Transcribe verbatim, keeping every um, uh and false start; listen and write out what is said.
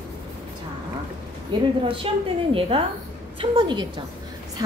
자, 예를 들어 시험 때는 얘가 삼 번이겠죠.